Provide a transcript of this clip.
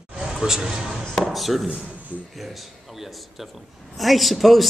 Of course there is. Certainly. Yes. Oh, yes, definitely. I suppose.